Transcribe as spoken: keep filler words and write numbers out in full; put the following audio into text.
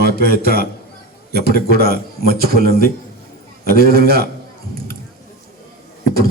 ఆప్యాయత ఎప్పటికి కూడా మర్చిపోలేంది. అదేవిధంగా ఇప్పుడు.